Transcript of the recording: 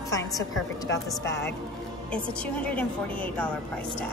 I find so perfect about this bag is a $248 price tag.